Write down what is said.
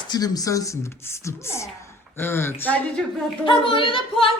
Stilim sensin. Evet. Bence çok tatlı Ha bu arada puan.